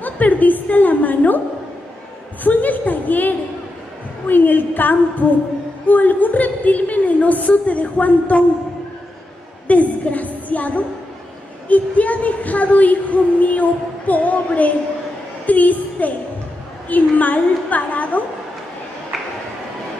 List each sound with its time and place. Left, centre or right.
0.0 s a sound: left
2.4 s a woman's voice: left
9.7 s a woman's voice: left